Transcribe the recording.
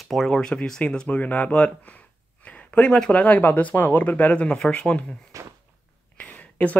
Spoilers if you've seen this movie or not, but pretty much what I like about this one a little bit better than the first one is.